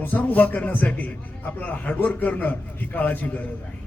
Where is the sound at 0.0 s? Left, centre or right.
Left.